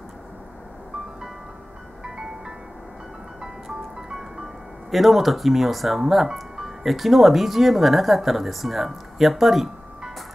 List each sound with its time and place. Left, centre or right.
2.1 s music: centre
3.6 s music: centre
4.9 s speech: centre